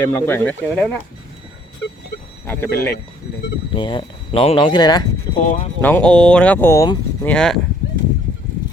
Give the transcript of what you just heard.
ต็มลองแกว่งเลย เจอแล้วนะ อาจจะเป็นเหล็ก นี่ฮะน้องน้องชื่ออะไรนะ โอครับ น้องโอนะครับผมนี่ฮะ